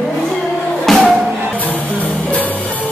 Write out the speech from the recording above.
(no speech)